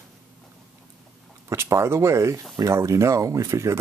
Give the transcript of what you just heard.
Which, by the way, we already know, we figured